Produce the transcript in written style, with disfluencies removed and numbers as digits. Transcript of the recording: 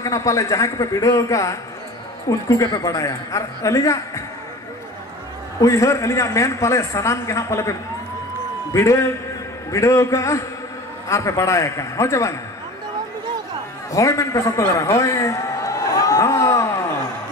ᱠᱟᱱᱟ ᱯᱟᱞᱮ ᱡᱟᱦᱟᱸᱭ ᱠᱚᱯᱮ ᱵᱤᱰᱟᱹᱣ ᱠᱟᱜᱼᱟ ᱩᱱᱠᱩ ᱜᱮᱯᱮ ᱵᱟᱲᱟᱭᱟ। ᱟᱨ ᱟᱹᱞᱤᱧᱟᱜ ᱩᱭᱦᱟᱹᱨ ᱟᱹᱞᱤᱧᱟᱜ ᱢᱮᱱ ᱯᱟᱞᱮ ᱥᱟᱱᱟᱢ ᱜᱮ ᱦᱟᱸᱜ ᱯᱟᱞᱮ ᱯᱮ ᱵᱤᱰᱟᱹᱣ ᱠᱟᱜᱼᱟ ᱟᱨ ᱯᱮ ᱵᱟᱲᱟᱭ ᱟᱠᱟᱜᱼᱟ। ᱦᱳᱭ ᱪᱮ ᱵᱟᱝ? ᱦᱳᱭ ᱢᱮᱱ ᱯᱮ ᱥᱚᱠᱛᱚ ᱫᱷᱟᱨᱟ। ᱦᱳᱭ। ᱦᱚᱸ।